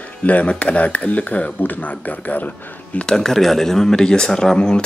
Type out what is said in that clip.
ለመቀላቀል ከቡድን አጋር ጋር ጠንከር ያለ ልምምድ እየሰራ መሆኑ።